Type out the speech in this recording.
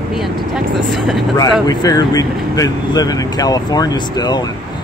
Being to Texas. Right. So, we figured we'd been living in California still, and